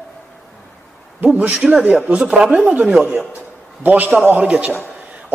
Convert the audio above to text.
Bu mushkula deyapti. O'zi problema dunyo deyapti. Boshdan oxirigacha.